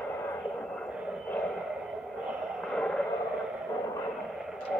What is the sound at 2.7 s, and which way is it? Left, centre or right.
Vehicle, centre.